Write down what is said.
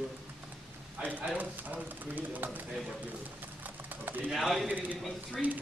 I really don't understand what you Now you're going to give me three.